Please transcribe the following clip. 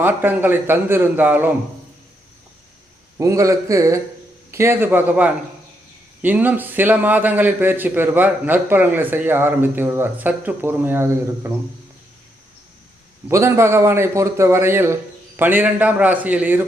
மாற்றங்களை தந்திருந்தாலும் உங்களுக்கு கேது பகவான் இன்னும் சில மாதங்களில் பயிற்சி பெறுவார், நற்பலன்களை செய்ய ஆரம்பித்து விடுவார். சற்று பொறுமையாக இருக்கணும். புதன் பகவானை பொறுத்தவரையில் 12ஆம் ராசியில்.